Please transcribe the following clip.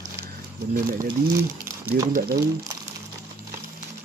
Benda nak jadi, dia pun tak tahu.